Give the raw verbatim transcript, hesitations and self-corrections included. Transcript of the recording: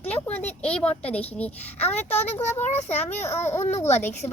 কোনোদিন এই বটটা দেখিনি। আমাদের তো অনেকগুলো বট আছে, আমি অ- অন্যগুলা দেখছি।